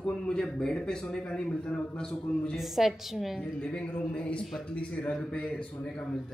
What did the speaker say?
सुकून मुझे बेड पे सोने का नहीं मिलता ना, उतना सुकून मुझे सच में ये लिविंग रूम में इस पतली सी रग पे सोने का मिलता है।